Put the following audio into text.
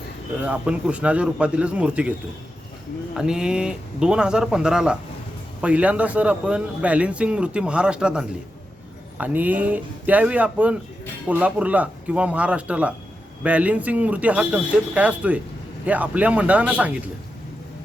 आपण कृष्णाच्या रूपातीलच मूर्ती घेतो आणि 2015ला पहिल्यांदा सर आपण बॅलेन्सिंग मूर्ती महाराष्ट्रात आणली आणि त्यावेळी आपण कोल्हापूरला किंवा महाराष्ट्राला बॅलेन्सिंग मूर्ती हा कन्सेप्ट काय असतोय हे आपल्या मंडळानं सांगितलं.